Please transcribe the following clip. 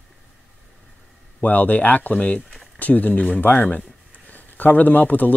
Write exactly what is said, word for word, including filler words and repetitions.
while they acclimate to the new environment. Cover them up with a little.